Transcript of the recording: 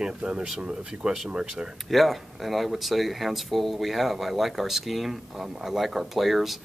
Camp, then there's a few question marks there. Yeah, and I would say hands full we have. I like our scheme. I like our players.